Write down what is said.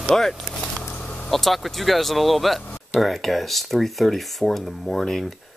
All right, I'll talk with you guys in a little bit. All right, guys, 3:34 in the morning.